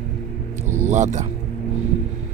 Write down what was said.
Лада.